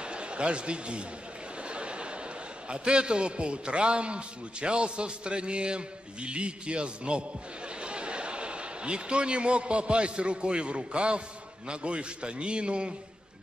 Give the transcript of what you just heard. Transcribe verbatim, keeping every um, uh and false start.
Каждый день. От этого по утрам случался в стране великий озноб. Никто не мог попасть рукой в рукав, ногой в штанину.